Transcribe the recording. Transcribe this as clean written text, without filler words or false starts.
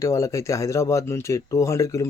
వాళ్ళకైతే హైదరాబాద్ నుంచి 200 కిలోమీటర్.